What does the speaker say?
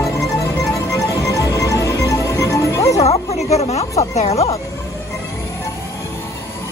Those are all pretty good amounts up there, look.